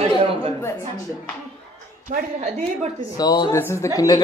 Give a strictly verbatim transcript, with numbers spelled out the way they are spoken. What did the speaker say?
ಮಾಡಿದ್ರೆ ಅದೇ ಬರ್ತದೆ. So this is the kinder.